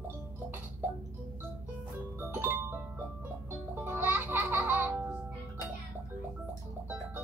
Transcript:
(no speech)